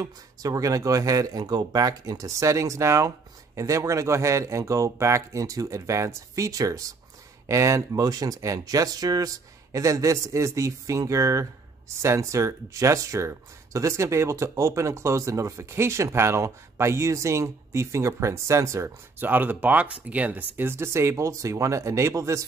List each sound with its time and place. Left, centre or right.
0.4 s speech: right
1.4 s speech: right
19.1 s speech: right